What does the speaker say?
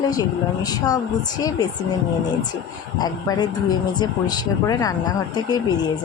সেগুলো আমি সব গুছিয়ে বেসিনে নিয়ে নিয়েছি। একবারে ধুয়ে মেজে পরিষ্কার করে রান্নাঘর থেকে বেরিয়ে।